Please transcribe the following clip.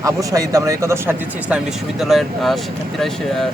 আবু সাঈদ আমরা একদশ সাজিয়েছি ইসলামী বিশ্ববিদ্যালয়ের শিক্ষার্থীরা।